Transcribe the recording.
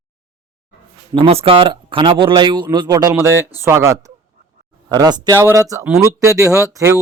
नमस्कार, Khanapur live news पोर्टलमध्ये स्वागत. रस्त्यावरच मृतदेह.